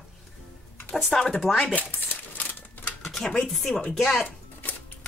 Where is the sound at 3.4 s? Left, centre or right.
Centre.